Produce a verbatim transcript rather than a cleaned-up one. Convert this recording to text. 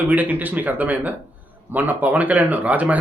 వీడియోకి ఇంట్రెస్ట్ మీకు అర్థమైందా? మొన్న పవన్ కళ్యాణ్ రాజమహేంద్ర.